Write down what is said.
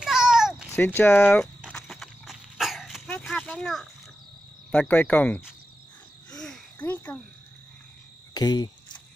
Xin chào. Bác quay công. Cuối cùng. Ok.